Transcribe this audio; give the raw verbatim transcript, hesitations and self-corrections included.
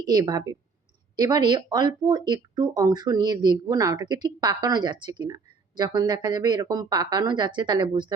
এভাবে। এবারে অল্প একটু অংশ নিয়ে দেখবো না ওটাকে ঠিক পাকানো যাচ্ছে কিনা। যখন দেখা যাবে এরকম পাকানো যাচ্ছে, তাহলে বুঝতে